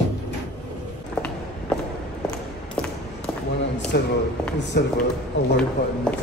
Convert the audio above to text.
One instead of a alert button, it's